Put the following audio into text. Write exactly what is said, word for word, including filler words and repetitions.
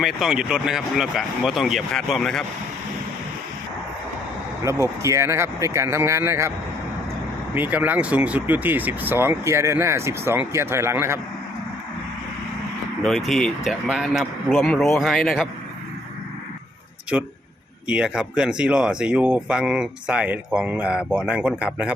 ไม่ต้องหยุดรถนะครับ แล้วก็ไม่ต้องเหยียบคลัตช์พร้อมนะครับ ระบบเกียร์นะครับในการทำงานนะครับ มีกำลังสูงสุดอยู่ที่ สิบสอง เกียร์เดินหน้า สิบสอง เกียร์ถอยหลังนะครับ โดยที่จะมานับรวม low high นะครับ ชุดเกียร์ขับเคลื่อนสี่ล้อสิอยู่ฝั่งซ้ายของอาเบาะนั่งคนขับนะครับ